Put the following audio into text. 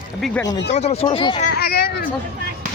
Big bang. চলো চলো, সরো সরো। আগে।